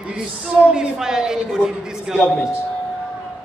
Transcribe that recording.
If you saw me fire anybody in this government,